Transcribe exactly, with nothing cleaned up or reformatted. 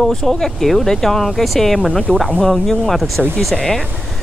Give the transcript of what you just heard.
Vô số các kiểu để cho cái xe mình nó chủ động hơn. Nhưng mà thực sự chia sẻ.